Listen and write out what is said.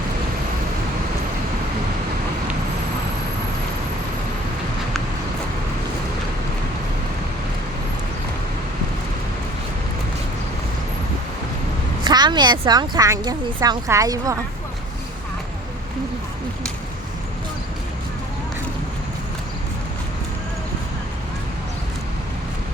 ขาแม่สองข้างจั่งสิส่ำขาอีพ่อ